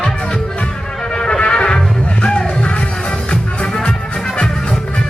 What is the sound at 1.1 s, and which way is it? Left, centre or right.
Music, left.